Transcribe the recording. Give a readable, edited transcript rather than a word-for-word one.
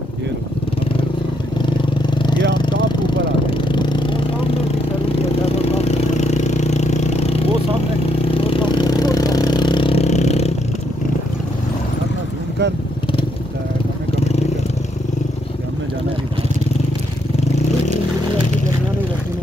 ये लो, अब है सामने। ये हम टॉप ऊपर आ गए। वो सामने भी करूँगी, वो सामने। वो सामने, वो सामने, वो सामने। अपना जूम कर, ते कमेंट्री कर। ते हमने जाना जी वहाँ।